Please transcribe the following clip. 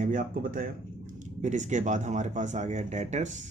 अभी आपको बताया। फिर इसके बाद हमारे पास आ गया डेटर्स।